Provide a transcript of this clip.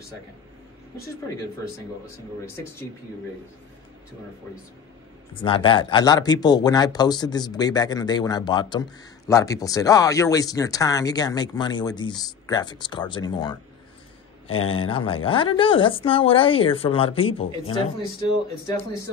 Second, which is pretty good for a single rig. 6 GPU rigs, 240. It's not bad. A lot of people, when I posted this way back in the day when I bought them, a lot of people said, oh, you're wasting your time. You can't make money with these graphics cards anymore. And I'm like, I don't know. That's not what I hear from a lot of people. It's definitely still.